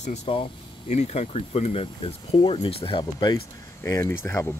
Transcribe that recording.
Install. Any concrete footing that is poured needs to have a base and needs to have a